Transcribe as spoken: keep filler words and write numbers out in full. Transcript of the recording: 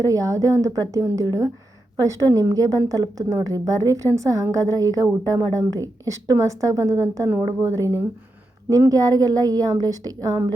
ಯಾವುದೇ ಒಂದು ಪ್ರತಿಯೊಂದು ವಿಡಿಯೋ ಫಸ್ಟು ನಿಮಗೆ ಬಂದು ತಲುಪ್ತದೆ ನೋಡಿರಿ. ಬರ್ರಿ ಫ್ರೆಂಡ್ಸ, ಹಾಗಾದ್ರೆ ಈಗ ಊಟ ಮಾಡಮ್ರಿ. ಎಷ್ಟು ಮಸ್ತಾಗಿ ಬಂದದಂತ ನೋಡ್ಬೋದು ರೀ ನೀವು. ನಿಮ್ಗೆ ಯಾರಿಗೆಲ್ಲ ಈ ಆಮ್ಲೆಟ್ ಆಮ್ಲೆಟ್.